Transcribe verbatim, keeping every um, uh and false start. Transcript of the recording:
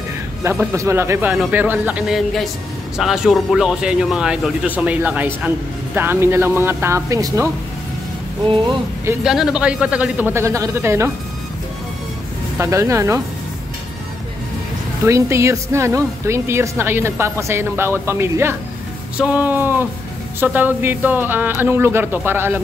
Dapat mas malaki pa, no? Pero ang laki na yan, guys. Saka sure bull ako sa inyo, mga idol, dito sa may Lakais, ang dami na lang mga toppings, no? Oo. Eh, gano'n na ba kayo katagal dito? Matagal na kayo dito, te, no? Tagal na, no? twenty years na, no? twenty years na kayo nagpapasaya ng bawat pamilya. So, so tawag dito, ah, anong lugar to para alam